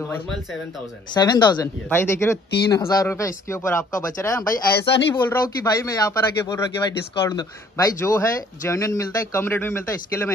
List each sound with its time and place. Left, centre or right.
1.1 s speech: centre
4.7 s speech: left
5.1 s speech: centre